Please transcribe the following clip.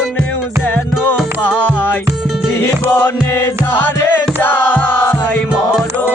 যেন পাই। জীবনে যারে চাই।